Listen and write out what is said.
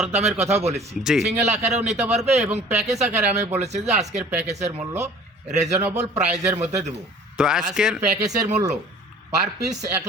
দরদামের কথাও বলেছি। সিঙ্গেল আকারেও নিতে পারবে এবং প্যাকেজ আকারে আমি বলেছি যে আজকের প্যাকেজের মূল্য রিজনেবল প্রাইজের মধ্যে দেবো। তো আজকের প্যাকেজের মূল্য পার পিস 1।